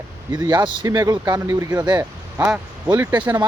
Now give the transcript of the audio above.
ಇದು ಯಾವ ಸೀಮೆಗಳು ಕಾನೂನು ಇವ್ರಿಗಿರೋದೆ? ಹಾಂ, ಪೊಲೀಸ್ ಸ್ಟೇಷನ್.